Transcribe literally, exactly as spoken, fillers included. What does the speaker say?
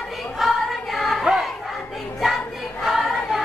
Orangnya, cantik-cantik orangnya.